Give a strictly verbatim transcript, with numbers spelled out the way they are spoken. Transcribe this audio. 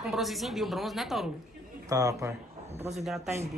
Com bronzezinho de bronze, né, Toru? Tá, pai. O bronze dela tá em dia.